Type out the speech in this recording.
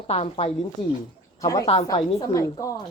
ตามไฟลิ้นจี่คำว่าตามไฟนี่คือ สมัยก่อน